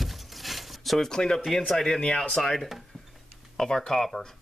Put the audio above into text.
So we've cleaned up the inside and the outside of our copper.